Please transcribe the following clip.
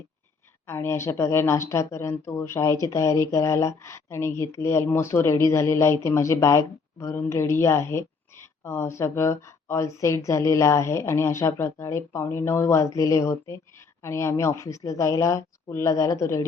आणि अशा प्रकारे नाश्ता करून तो शाळेची तयारी करायला त्याने घेतली. ऑलमोस्ट तो रेडी झालेला आहे. इथे माझी बॅग भरून रेडी आहे. सगळं ऑल सेट झालेलं आहे. आणि अशा प्रकारे 8:45 वाजलेले होते आणि आम्ही ऑफिसला जायला, स्कूलला जायला तो रेडी.